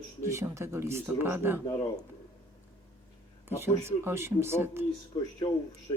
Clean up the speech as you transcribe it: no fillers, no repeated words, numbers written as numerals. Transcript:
10 listopada 1800.